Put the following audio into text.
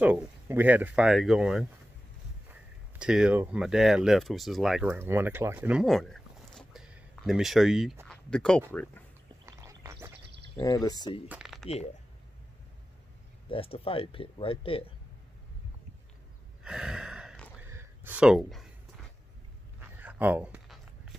So we had the fire going till my dad left, which is like around 1 o'clock in the morning. Let me show you the culprit. Let's see. Yeah, that's the fire pit right there. So, oh,